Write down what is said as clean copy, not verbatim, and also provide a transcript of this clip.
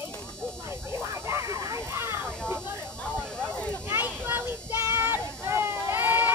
Nice, Chloe's dad.